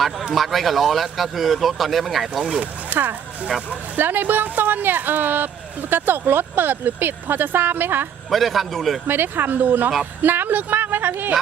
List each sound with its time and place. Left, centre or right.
0.3 s speech: centre
2.4 s speech: right
2.9 s speech: right
8.3 s speech: centre
9.0 s speech: right